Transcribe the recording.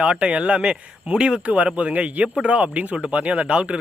ஆட்டம் எல்லாமே முடிவுக்கு வரப்போகுதுங்க. எப்படிரா அப்படின்னு சொல்லிட்டு பார்த்தீங்கன்னா அந்த டாக்டர்.